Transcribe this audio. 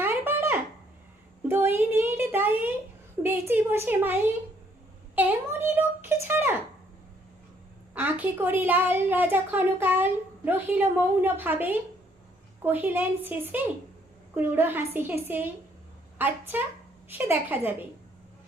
বাড়া, দৈন্যের দায়ে বেচি বসে মায়ে, এমনই লক্ষ্মী ছাড়া। আঁখি করি লাল রাজা ক্ষণকাল রহিল মৌন ভাবে, কহিলেন শেষে ক্রূর হাসি হেসে, আচ্ছা সে দেখা যাবে।